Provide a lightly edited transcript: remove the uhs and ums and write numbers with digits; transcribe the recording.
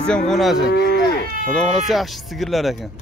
Ham g'o'nachi. Xudo xohlasa yaxshi sigirlar ekan.